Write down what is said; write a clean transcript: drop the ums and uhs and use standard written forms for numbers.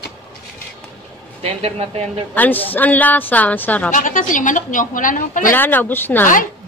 Tender na tender. Ang lasa, ang sarap. Bakit nasa yung manok nyo? Wala naman pala. Wala na, ubos na. Ay!